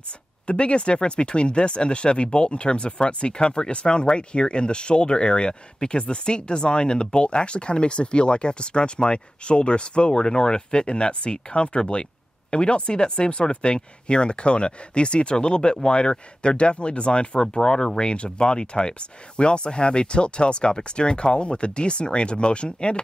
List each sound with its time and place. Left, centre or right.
0.5 s speech: left